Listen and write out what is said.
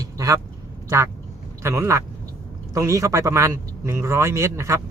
นะครับ จากถนนหลัก ตรงนี้เข้าไปประมาณ 100 เมตรนะครับ